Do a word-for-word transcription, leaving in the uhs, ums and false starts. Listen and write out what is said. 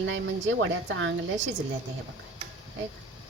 नाही म्हणजे वड्या चांगल्या शिजल्या त्या. हे बघा, हे का?